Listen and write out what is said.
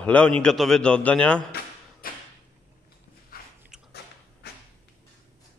Leonik gotowy do oddania.